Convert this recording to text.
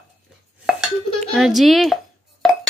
RG.